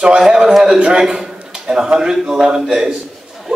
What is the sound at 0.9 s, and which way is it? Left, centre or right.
A man's voice, centre.